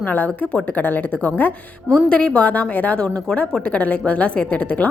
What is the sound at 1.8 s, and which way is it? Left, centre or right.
A woman's voice, centre.